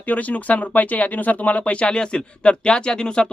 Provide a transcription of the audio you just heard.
अतिवृष्टी नुकसान भरपाईच्या यादीनुसार तुम्हाला पैसे आले असतील तर त्याच यादीनुसार.